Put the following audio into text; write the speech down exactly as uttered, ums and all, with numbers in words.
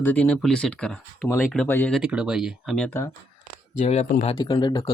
पद्धतीने फुली सेट करा. तुम्हाला इकडं पाहिजे का तिकडं पाहिजे. आम्ही आता ज्यावेळी आपण भात इकडं ढकल.